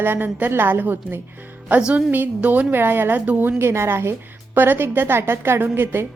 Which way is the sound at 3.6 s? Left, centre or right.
Right.